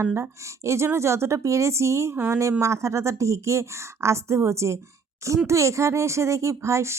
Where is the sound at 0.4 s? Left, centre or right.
Right.